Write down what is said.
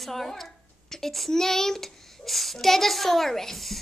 It's named Stegosaurus.